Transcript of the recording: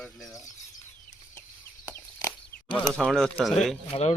మొత్తం సౌండ్ వస్తుంది.